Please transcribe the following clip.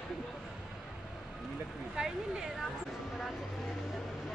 കഴിഞ്ഞില്ലേ?